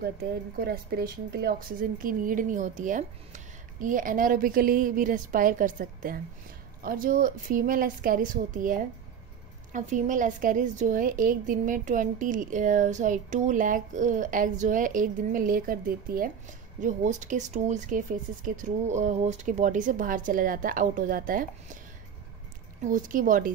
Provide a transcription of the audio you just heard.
कहते हैं। इनको रेस्पिरेशन के लिए ऑक्सीजन की नीड नहीं होती है, ये एनारोबिकली भी रेस्पायर कर सकते हैं। और जो फीमेल एस्कैरिस होती है, अब फीमेल एस्कैरिस जो है एक दिन में 2 लाख एग्स जो है एक दिन में ले कर देती है, जो होस्ट के स्टूल्स के फेसेस के थ्रू होस्ट की बॉडी से बाहर चला जाता है, आउट हो जाता है होस्ट की बॉडी।